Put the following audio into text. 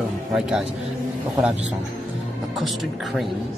Right guys, look what I've just found. A custard cream.